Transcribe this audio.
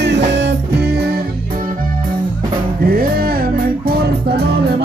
De ti, ¿qué me importa lo demás?